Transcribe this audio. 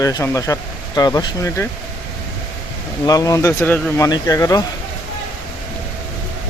সন্ধ্যা 7টা 10 মিনিটে। লালমোহন থেকে ছেড়ে আসবে মানিক 11।